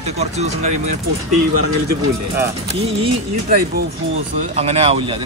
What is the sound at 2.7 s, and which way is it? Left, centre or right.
Speech, centre.